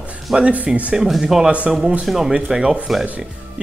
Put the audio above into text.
Mas enfim, sem mais enrolação, vamos finalmente pegar o Flash.